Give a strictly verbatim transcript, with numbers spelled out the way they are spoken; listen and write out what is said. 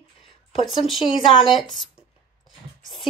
Put some cheese on it.